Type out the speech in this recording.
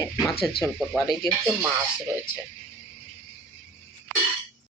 মাছের ঝোল করবো। আর এই যে হচ্ছে মাছ রয়েছে।